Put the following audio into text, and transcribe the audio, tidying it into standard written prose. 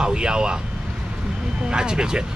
后腰啊！来这边去。